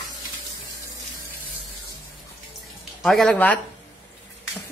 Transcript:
Okay ka lang, Bat?